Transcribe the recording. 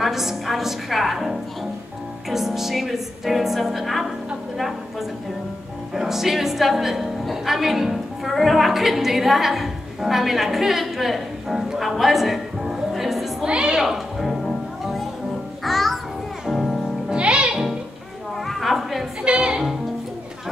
I just cried because she was doing stuff that I wasn't doing. She was stuff that, I mean, for real, I couldn't do that. I mean, I could, but I wasn't. It was this little girl. I've been so.